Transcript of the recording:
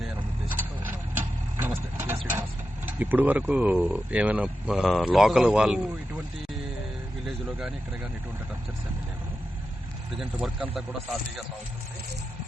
చేయాలనే ఉద్దేశంతో ఉన్నాము. నమస్తే, జయ శ్రీనివాసరావు. ఇప్పుడు వరకు ఏమైనా లోకల్ వాళ్ళు ఇటువంటి విలేజ్లో కానీ ఇక్కడ కానీ ఎటువంటి రప్చర్స్ ఏమీ లేవు. ప్రజెంట్ వర్క్ అంతా కూడా సాఫీగా సాగుతుంది.